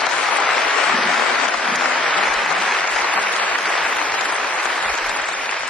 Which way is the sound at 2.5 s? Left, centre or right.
Left.